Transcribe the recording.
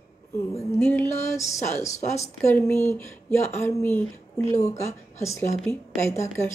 निर्लज स्वास्थ्यकर्मी या आर्मी उन लोगों का हौसला भी पैदा कर।